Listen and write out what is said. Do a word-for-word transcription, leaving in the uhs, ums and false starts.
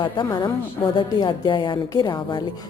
తర్వాత మనం మొదటి అధ్యాయానికి రావాలి.